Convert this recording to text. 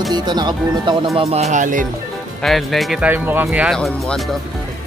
Dito nakabunot ako na mamahalin. Ayun, nakikita yung mukhang yan. Kita ko yung mukhang to.